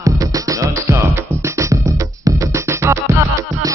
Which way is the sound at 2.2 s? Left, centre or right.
Right.